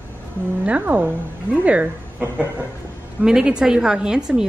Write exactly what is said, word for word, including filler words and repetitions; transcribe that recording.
No, neither. I mean, they can tell you how handsome you